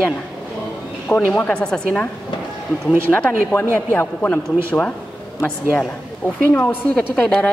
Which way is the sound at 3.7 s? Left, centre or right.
Left.